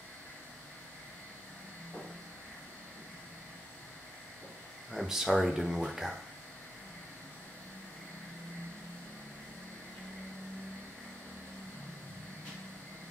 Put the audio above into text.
I'm sorry it didn't work out.